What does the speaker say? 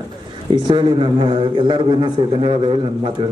ಇಷ್ಟು ಹೇಳಿ ನಮ್ಮ ಎಲ್ಲರಿಗೂ ಇನ್ನೊಂದ್ಸರಿ ಧನ್ಯವಾದ ಹೇಳಿ ನನ್ನ ಮಾತು.